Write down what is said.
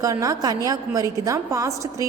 கன்னியாகுமரிக்கு தான். பாஸ்ட் 3.